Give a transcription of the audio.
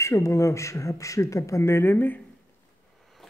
Все было обшито панелями.